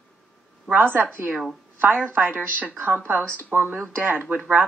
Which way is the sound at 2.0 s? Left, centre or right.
Right.